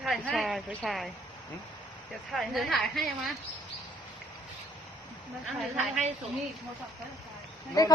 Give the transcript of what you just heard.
ถ่ายให้ ผู้ชายผู้ชาย เดี๋ยวถ่าย เดี๋ยวถ่ายให้เอามา เดี๋ยวถ่ายให้สูง นี่โทรศัพท์เขาถ่าย ให้เขา